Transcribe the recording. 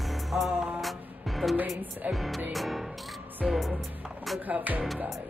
The links, everything. So look out for it, guys.